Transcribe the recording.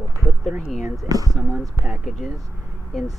Put their hands in someone's packages, in.